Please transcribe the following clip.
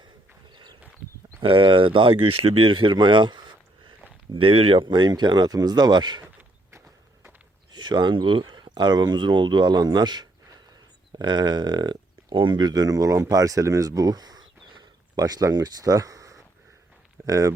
Daha güçlü bir firmaya devir yapma imkanatımız da var. Şu an bu arabamızın olduğu alanlar 11 dönüm olan parselimiz bu. Başlangıçta.